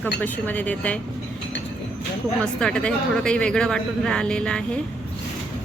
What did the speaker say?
कपबशीमध्ये देत आहे. खूप मस्त वाटत आहे. थोडं काही वेगळं वाटून राहिलेलं आहे.